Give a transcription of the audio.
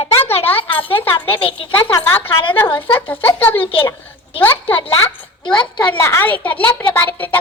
प्रतापगडावर आमने सामने भेटीचा सांगा खानानं हसत हसत कबूल केला. दिवस ठरला आणि ठरल्याप्रमाणे.